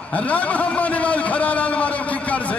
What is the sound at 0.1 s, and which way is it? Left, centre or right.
A man's voice, centre.